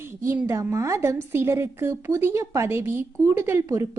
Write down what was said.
இந்த மாதம் சிலருக்கு புதிய பதவி, கூடுதல் பொறுப்பு.